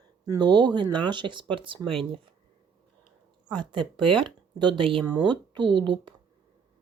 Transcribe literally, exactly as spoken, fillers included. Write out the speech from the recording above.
ноги наших спортсменів. А тепер додаємо тулуб.